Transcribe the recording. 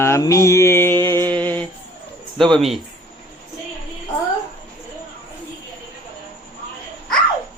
மியே இதோ மீ.